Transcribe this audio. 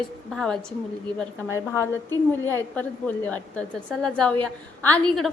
भावाची मुलगी बरं का. माझ्या भावाला तीन मुली आहेत, परत बोलले वाटतं. तर चला जाऊया. आणि इकडं.